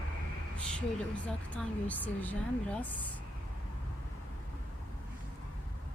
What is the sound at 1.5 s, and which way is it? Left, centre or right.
A woman's voice, centre.